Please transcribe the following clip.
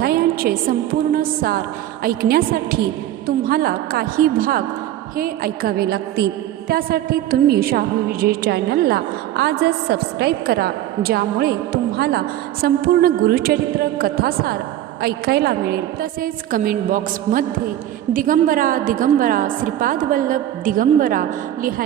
अध्यायांचे संपूर्ण सार ऐकण्यासाठी तुम्हाला काही भाग हे ऐकावे लागतील. त्यासाठी तुम्ही शाहू विजय चॅनलला आजच सबस्क्राईब करा, ज्यामुळे तुम्हाला संपूर्ण गुरुचरित्र कथासार ऐकायला मिळेल. तसेच कमेंट बॉक्समध्ये दिगंबरा दिगंबरा श्रीपाद वल्लभ दिगंबरा लिहाय.